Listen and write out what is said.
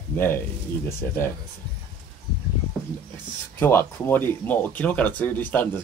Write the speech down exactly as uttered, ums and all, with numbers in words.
ね、いいですよね。今日は曇り、もう昨日から梅雨入りしたんです。